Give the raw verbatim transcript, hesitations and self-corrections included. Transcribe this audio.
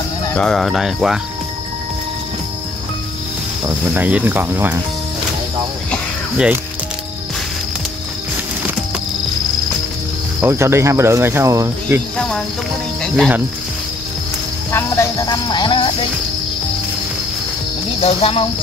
Rồi rồi đây qua. Rồi bên đây dính con các bạn. Cái gì? Ủa sao đi hai ba đường rồi sao ghi, sao mà chúng nó đi ghi hình? Thăm ở đây người ta thăm mẹ nó hết đi. Mày biết đường thăm không?